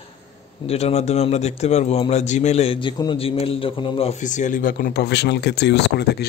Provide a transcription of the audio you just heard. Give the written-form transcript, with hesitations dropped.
যেটার মাধ্যমে আমরা দেখতে পারবো আমরা জিমেলে যে কোনো জিমেল যখন আমরা অফিসিয়ালি বা কোনো প্রফেশনাল ক্ষেত্রে ইউজ করে থাকি।